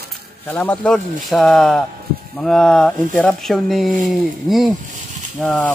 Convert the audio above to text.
Salamat Lord sa mga interruption ni Ngi nga.